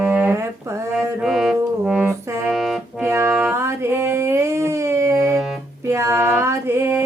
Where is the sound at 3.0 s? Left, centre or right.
Right.